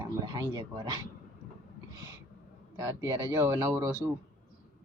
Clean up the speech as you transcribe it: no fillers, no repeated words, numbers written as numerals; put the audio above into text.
હમણાં હાંજે કોરા. તો અત્યારે જો હવે નવરો છું.